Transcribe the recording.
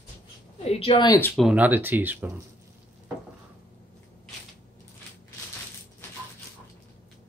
A giant spoon, not a teaspoon.